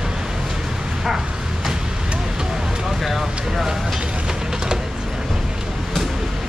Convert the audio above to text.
哈。OK 啊。